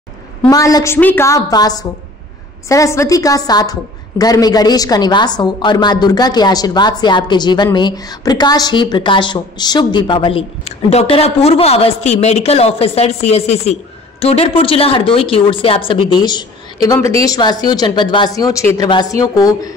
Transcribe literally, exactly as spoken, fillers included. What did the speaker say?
मां लक्ष्मी का वास हो, सरस्वती का साथ हो, घर में गणेश का निवास हो और मां दुर्गा के आशीर्वाद से आपके जीवन में प्रकाश ही प्रकाश हो। शुभ Deepawali. Doctor Apoorva Awasthi, medical officer C S C C Todarpur, जिला हरदोई की ओर से आप सभी देश एवं प्रदेशवासियों, जनपदवासियों, क्षेत्रवासियों को।